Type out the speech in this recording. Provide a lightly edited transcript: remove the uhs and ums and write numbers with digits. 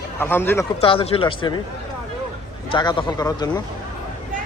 আলহামদুলিল্লাহ খুব তাড়াতাড়ি চলে আসছি আমি জায়গা দখল করার জন্য।